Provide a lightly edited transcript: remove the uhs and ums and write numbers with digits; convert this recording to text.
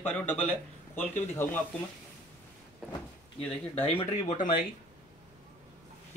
पा रहे हो डबल है, खोल के भी दिखाऊंगा आपको मैं। ये देखिए 2.5 मीटर की बॉटम आएगी।